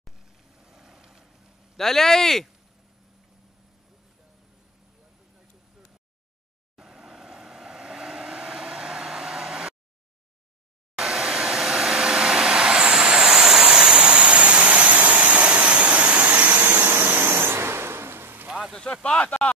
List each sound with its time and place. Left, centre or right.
0.6 s vehicle: centre
1.8 s speech: centre
6.8 s vehicle: centre
11.0 s vacuum cleaner: centre
13.9 s vehicle: right
19.0 s a sound: centre